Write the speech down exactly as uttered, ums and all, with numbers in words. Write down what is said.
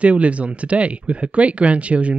still lives on today, with her great-grandchildren.